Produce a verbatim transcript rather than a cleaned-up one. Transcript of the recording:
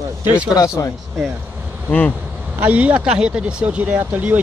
Três Corações. É. Hum. Aí a carreta desceu direto ali,